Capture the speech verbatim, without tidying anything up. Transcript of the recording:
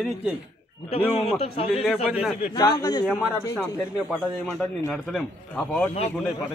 ఇచ్చేయి. నువ్వు లేకపోతే ఎంఆర్ ఆఫీస్ నా పేరు మీద పట్టా చేయమంటారు, నేను నడతలేము. ఆ పవర్స్ నీకు ఉండేది పట్టా.